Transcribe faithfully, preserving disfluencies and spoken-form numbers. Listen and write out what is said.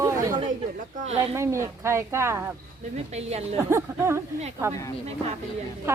ก็เลยหยุดแล้วก็ เลยไม่มีใครกล้า เลยไม่ไปเรียนเลย แม่ก็ไม่ไม่พาไปเรียนเลย